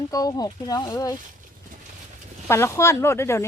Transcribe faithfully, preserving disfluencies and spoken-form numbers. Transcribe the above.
โกหกพี่น้องเอ้ย ปัดละครโลดได้เดี๋ยวนี้